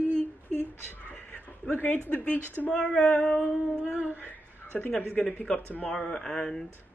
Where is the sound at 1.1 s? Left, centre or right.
Left.